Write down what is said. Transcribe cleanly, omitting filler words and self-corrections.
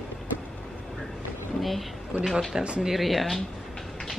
Ini aku di hotel sendirian.